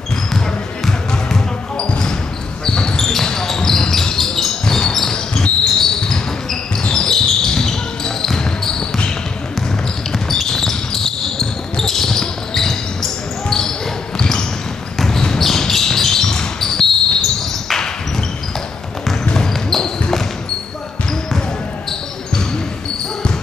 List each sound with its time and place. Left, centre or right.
0.8 s basketball bounce: centre
1.8 s basketball bounce: centre
10.1 s basketball bounce: centre
19.2 s basketball bounce: centre